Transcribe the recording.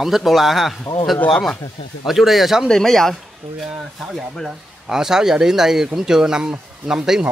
Không thích bộ la ha, thích bộ ấm à. Chú đi sớm đi mấy giờ? Tôi 6 giờ mới lên. 6 giờ đi đến đây cũng chưa 5 tiếng đồng hồ.